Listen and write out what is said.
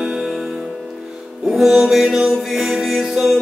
O homem não vive só.